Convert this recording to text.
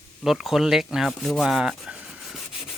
รถขนเหล็กนะครับ หรือว่า